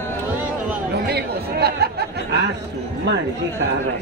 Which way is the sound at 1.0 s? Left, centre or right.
Right.